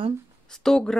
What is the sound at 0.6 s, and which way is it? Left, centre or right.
Speech, centre.